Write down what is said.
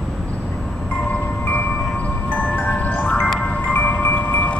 (no speech)